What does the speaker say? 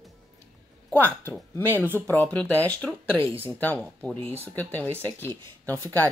4. Menos o próprio destro, 3. Então, ó, por isso que eu tenho esse aqui. Então, ficaria.